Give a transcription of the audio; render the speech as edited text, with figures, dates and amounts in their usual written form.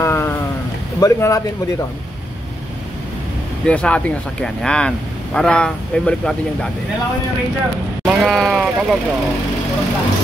Balik na natin mo dito. Dito sa ating sasakyan. Yan. Para ibalik natin yung dati. Mga kabag, oh.